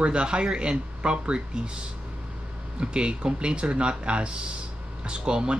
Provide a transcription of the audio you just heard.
For the higher end properties, okay, complaints are not as common.